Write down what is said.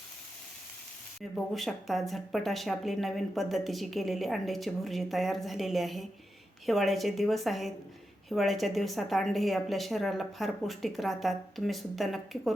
तुम्ही बघू शकता, झटपट अशी आपली नवीन पद्धतीची केलेली अंड्याची भुर्जी तयार झालेली आहे. हिवाळ्याचे दिवस आहेत. हिवाळ्याच्या दिवसात अंडे हे आपल्या शरीराला फार पौष्टिक राहतात. तुम्हीसुद्धा नक्की करून.